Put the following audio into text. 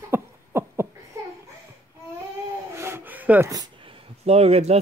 That's Logan, that's.